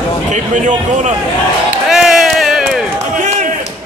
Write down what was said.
Keep him in your corner. Hey! Again!